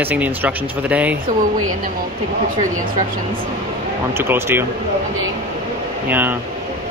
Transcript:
Missing the instructions for the day. So we'll wait and then we'll take a picture of the instructions. I'm too close to you. Okay. Yeah.